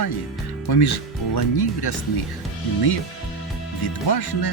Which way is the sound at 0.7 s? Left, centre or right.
Left.